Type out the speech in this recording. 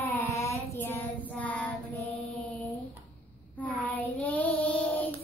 يا الزغري. هاي.